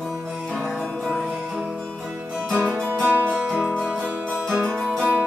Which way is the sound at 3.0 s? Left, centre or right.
Right.